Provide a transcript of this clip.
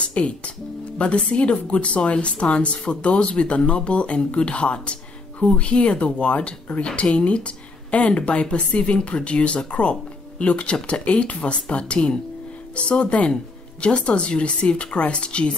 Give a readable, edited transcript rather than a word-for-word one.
8. But the seed of good soil stands for those with a noble and good heart, who hear the word, retain it, and by perceiving produce a crop. Luke chapter 8 verse 13. So then, just as you received Christ Jesus,